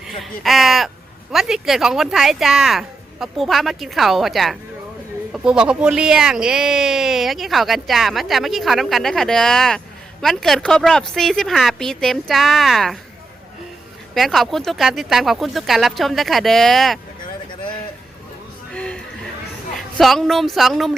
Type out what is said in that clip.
วันที่เกิดของคนไทยจ้าพ่อปูพามากินข้าวจ้า พ่อปูบอกพ่อปูเลี้ยงเย้มากินข้าวกันจ้ามาจ้ามากินข้าวนำกันเด้อค่ะเด้อวันเกิดครบรอบ 45 ปีเต็มจ้า แฟนขอบคุณทุกการติดตามขอบคุณทุกการรับชมนะค่ะเด้อ สองหนุ่มสองหนุ่ม